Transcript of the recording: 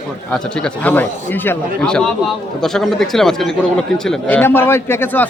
আচ্ছা, ঠিক আছে, ধন্যবাদ। ইনশাল্লাহ। ইনশাল্লাহ। তো দর্শক, আমরা দেখছিলাম আজকে যে গরুগুলো কিনছিলেন। এই নাম্বার ভাই প্যাকেজও আছে।